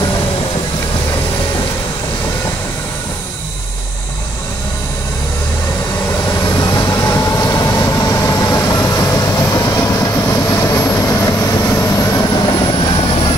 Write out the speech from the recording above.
(no speech)